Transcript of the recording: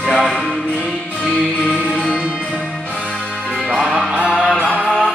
や日。